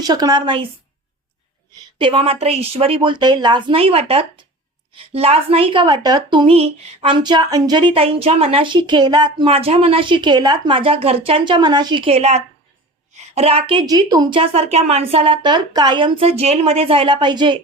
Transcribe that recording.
शकणार नाहीस. तेव्हा मात्र ईश्वरी बोलते, लाज नाही वाटत? लाज नाही का वाटत? तुम्ही आमच्या अंजलीताईंच्या मनाशी खेळलात, माझ्या मनाशी खेळलात, माझ्या घरच्यांच्या मनाशी खेळलात. राकेशजी, तुमच्यासारख्या माणसाला तर कायमचं जेलमध्ये जायला पाहिजे.